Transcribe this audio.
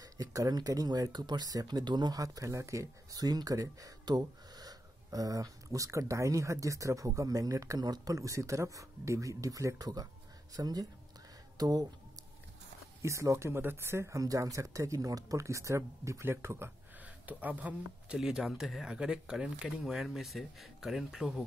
एक current carrying wire के ऊपर से अपने दोनों हाथ फैला के स्विम करे तो उसका दाहिनी हाथ जिस तरफ होगा मैग्नेट का नॉर्थ पोल उसी तरफ डिफ्लेक्ट होगा, समझे। तो इस लॉ की मदद से हम जान सकते हैं कि नॉर्थ पोल किस तरफ डिफ्लेक्ट होगा। तो अब हम चलिए जानते हैं, अगर एक current carrying wire में से करंट फ्लो होगा।